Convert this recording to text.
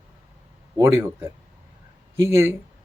ಓಡಿ ಹೋಗ್ತಾರೆ. ಹೀಗೆ.